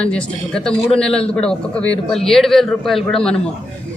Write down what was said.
చేసినట్లు గత 3 నెలలు కూడా ఒక్కొక్క 1000 రూపాయలు 7,000 రూపాయలు కూడా మనము.